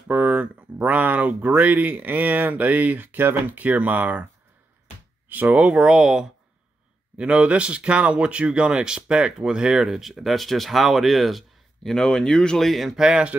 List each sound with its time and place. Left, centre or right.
0.1 s speech: right
5.3 s speech: right; by 13.0 s centre
13.0 s speech: centre